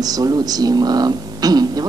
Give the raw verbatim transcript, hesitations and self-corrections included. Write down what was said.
Soluții. E